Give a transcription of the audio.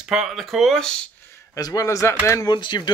Part of the course. As well as that then, once you've done